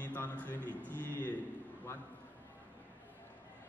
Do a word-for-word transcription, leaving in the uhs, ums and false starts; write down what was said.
ตอนกลางคืนอีกที่ วัด